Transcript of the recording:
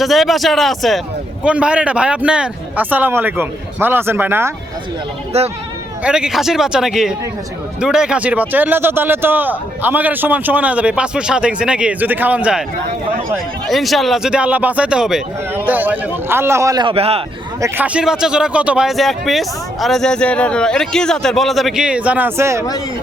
এই পাশে এটা আছে, কোন ভাইয়ের এটা ভাই আপনার? আসসালামু আলাইকুম, ভালো আছেন ভাই? না তো এটা কি খাসির বাচ্চা নাকি? দুটাই খাসির বাচ্চা। এলে তো তাহলে তো আমাদের সমান সমান হয়ে যাবে, 5 ফুট 7 ইঞ্চি নাকি, যদি খাওয়ান যায় ইনশাল্লাহ, যদি আল্লাহ বাঁচাইতে হবে তো আল্লাহ হলে হবে। হ্যাঁ, এই খাসির বাচ্চা জোড়া কত ভাই? যে এক পিস, আরে যে যে এটা কি জাতের বলা যাবে কি, জানা আছে?